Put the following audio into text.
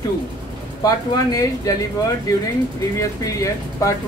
2. Part 1 is delivered during previous period. Part